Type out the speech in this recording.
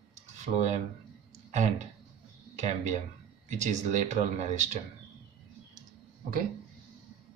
phloem and cambium, which is lateral meristem. Okay.